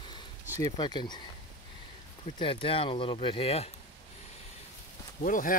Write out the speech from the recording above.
See if I can put that down a little bit here. What'll happen?